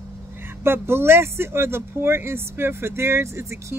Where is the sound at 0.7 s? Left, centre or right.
Right.